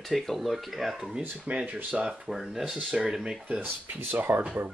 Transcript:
Take a look at the MusicManager software necessary to make this piece of hardware